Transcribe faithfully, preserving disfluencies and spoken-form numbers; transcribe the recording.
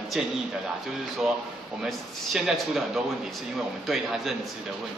建议的啦，就是说我们现在出的很多问题，是因为我们对他认知的问题。